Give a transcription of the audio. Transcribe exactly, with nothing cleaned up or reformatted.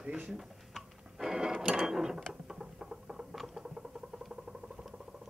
Patient.